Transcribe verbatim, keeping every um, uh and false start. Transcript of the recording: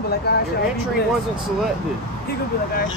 Like, all right, Your entry wasn't selected. He gonna be like, all right.